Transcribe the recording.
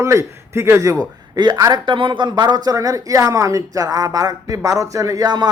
করলেই ঠিক হয়ে যাবো। এই আরেকটা মনে করেন 12 চ্যানেলের ইয়ামা মিক্সচার, আর আরেকটি 12 চ্যানেল ইয়ামা।